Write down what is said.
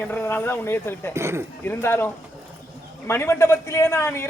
என்றதுனாலதான் உன்னை ஏத்துக்கிட்டேன். இருந்தாலும் மணிமண்டபத்திலே நான்.